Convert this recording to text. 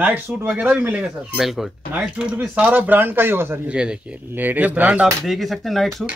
Night suit वगैरह भी मिलेंगे सर। बिल्कुल। नाइट सूट भी सारा ब्रांड का ही होगा सर। ये देखिए लेडीज ये ब्रांड आप देख ही सकते हैं नाइट सूट।